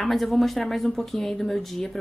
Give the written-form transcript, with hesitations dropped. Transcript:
Mas eu vou mostrar mais um pouquinho aí do meu dia pra